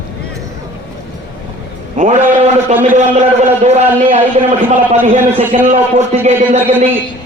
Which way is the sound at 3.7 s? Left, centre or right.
Right.